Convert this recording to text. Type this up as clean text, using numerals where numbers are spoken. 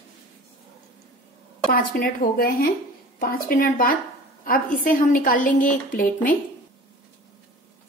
5 minute हो गए हैं। 5 मिनट बाद अब इसे हम निकाल लेंगे एक प्लेट में।